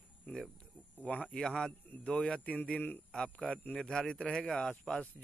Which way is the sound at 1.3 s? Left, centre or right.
Centre.